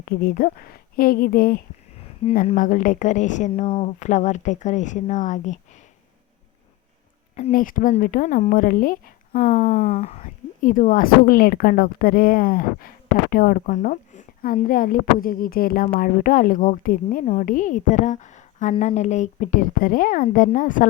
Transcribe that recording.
ಹಾಕಿದ್ದಿದ್ದು. ಹೇಗಿದೆ ನನ್ನ ಮಗಳ decoration, flower decoration ಹಾಗೆ. ನೆಕ್ಸ್ಟ್ ಬಂದುಬಿಟ್ಟು ನಮ್ಮೂರಲ್ಲಿ ಇದು ಹಸುಗಳ್ನ ಹಿಡ್ಕೊಂಡು ಹೋಗ್ತಾರೆ ತಪ್ಪಟೆ ಹೊಡ್ಕೊಂಡು. ಅಂದರೆ ಅಲ್ಲಿ ಪೂಜೆ ಗೀಜೆ ಎಲ್ಲ ಮಾಡಿಬಿಟ್ಟು ಅಲ್ಲಿಗೆ ಹೋಗ್ತಿದ್ನಿ ನೋಡಿ. ಈ ಥರ ಅನ್ನನೆಲ್ಲ ಇಕ್ಬಿಟ್ಟಿರ್ತಾರೆ. ಅದನ್ನು ಸ್ವಲ್ಪ.